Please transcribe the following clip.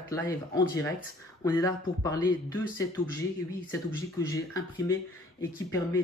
Live en direct. On est là pour parler de cet objet, oui, cet objet que j'ai imprimé et qui permet